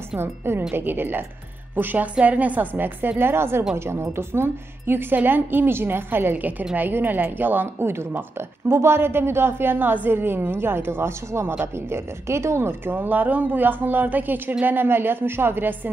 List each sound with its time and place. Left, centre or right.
0.2 s a woman's voice: right